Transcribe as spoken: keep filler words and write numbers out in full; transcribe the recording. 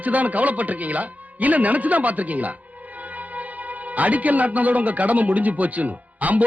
போச்சுதான் கவலைப்பட்டிருக்கீங்களா? இல்ல நினைச்சுதான் பாத்திருக்கீங்களா? அடிக்கல் நாட்டினதோட உங்க கடமை முடிஞ்சு போச்சுன்னு.